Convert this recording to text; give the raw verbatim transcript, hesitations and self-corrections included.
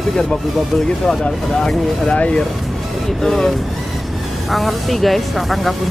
Itu biar bubble-bubble gitu, ada ada angin, ada air. Gitu. Nggak ngerti guys, orang nggak punya.